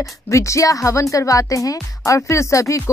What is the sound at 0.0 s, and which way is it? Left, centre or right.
Speech, left.